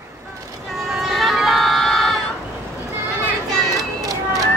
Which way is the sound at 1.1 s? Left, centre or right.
Centre.